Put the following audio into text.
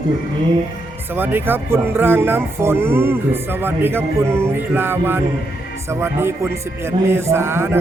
จุดนี้ สวัสดีครับคุณรางน้ำฝน สวัสดีครับคุณวิลาวัน สวัสดีคุณ 11 เมษายนนะ